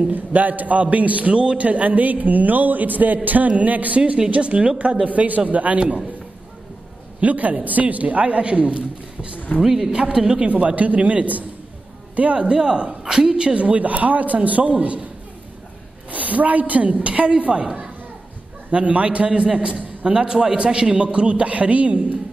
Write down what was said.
That are being slaughtered and they know it's their turn next. Seriously, just look at the face of the animal. Look at it, seriously. I actually really kept on looking for about 2-3 minutes. They are creatures with hearts and souls. Frightened, terrified. Then my turn is next. And that's why it's actually makruh tahreem.